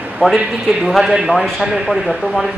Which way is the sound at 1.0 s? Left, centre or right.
Centre.